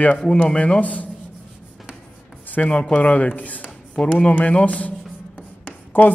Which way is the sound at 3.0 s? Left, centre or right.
Left.